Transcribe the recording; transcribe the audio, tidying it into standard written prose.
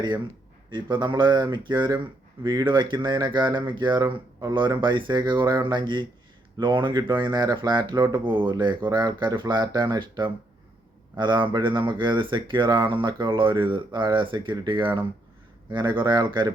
കാര്യം ഇപ്പം നമ്മൾ മിക്കവരും വീട് വയ്ക്കുന്നതിനേക്കാളും മിക്കവാറും ഉള്ളവരും പൈസയൊക്കെ കുറേ ഉണ്ടെങ്കിൽ ലോണും കിട്ടുമെങ്കിൽ നേരെ ഫ്ലാറ്റിലോട്ട് പോകുമല്ലേ. കുറേ ആൾക്കാർ ഫ്ലാറ്റാണ് ഇഷ്ടം. അതാകുമ്പോഴും നമുക്ക് അത് സെക്യൂർ ആണെന്നൊക്കെ ഉള്ള ഒരിത്, താഴെ സെക്യൂരിറ്റി കാണും. അങ്ങനെ കുറേ ആൾക്കാർ.